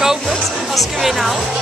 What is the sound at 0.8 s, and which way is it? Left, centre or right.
Speech, centre.